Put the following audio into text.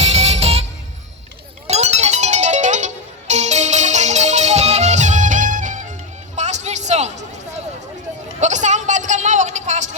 Shoot చేస్తున్నారు మొత్తం. మన బతుకమ్మ ప్రోగ్రామ్ని fast beat song, ఒక సాంగ్ బతుకమ్మ, ఒకటి ఫాస్ట్.